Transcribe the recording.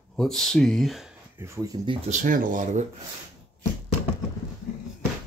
Let's see if we can beat this handle out of it.